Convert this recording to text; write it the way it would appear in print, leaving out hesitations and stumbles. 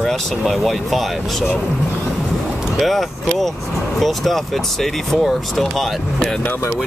RS and my white 5. So yeah, cool stuff. It's 84, still hot, and now my